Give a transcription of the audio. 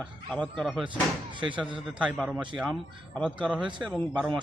আবাদ করা হয়েছে। সেই সাথে সাথে থাই 12 মাসি আম আবাদ করা হয়েছে এবং 12 মাস।